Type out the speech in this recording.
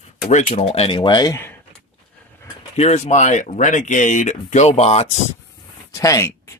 Original, anyway. Here's my Renegade GoBots tank.